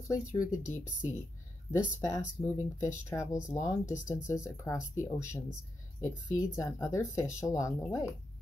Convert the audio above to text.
Through the deep sea. This fast-moving fish travels long distances across the oceans. It feeds on other fish along the way.